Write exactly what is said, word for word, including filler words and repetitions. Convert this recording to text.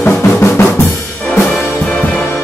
(no speech)